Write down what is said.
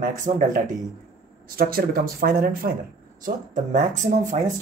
Maximum delta T, structure becomes finer and finer. So the maximum finest